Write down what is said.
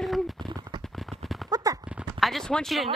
What the? I just want you to know.